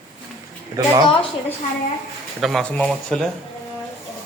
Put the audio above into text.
এটা 10, এটা 8.5। এটা মাসুম মামার ছেলে।